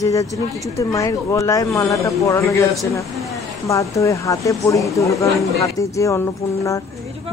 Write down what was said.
যার জন্য কিছুতে মায়ের গলায় মালাটা পরানো যাচ্ছে না, বাধ্য হয়ে হাতে পরিয়ে দিতে হলো, কারণ হাতে যে অন্নপূর্ণার।